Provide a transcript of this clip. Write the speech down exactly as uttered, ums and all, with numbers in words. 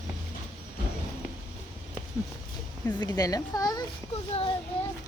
Hızlı gidelim. Sarı.